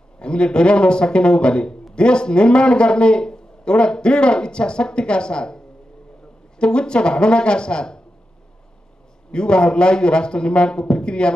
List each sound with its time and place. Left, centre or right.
0.2 s a man's voice: left
6.6 s a man's voice: left
9.3 s a man's voice: left